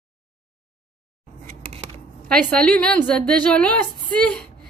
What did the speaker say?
Hey, salut, man, vous êtes déjà là, c'ti?